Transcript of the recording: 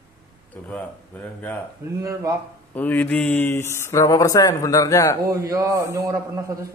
Coba, bener nggak? Bener, Pak. Widih, berapa persen benarnya? Oh iya, nyong ora pernah 100.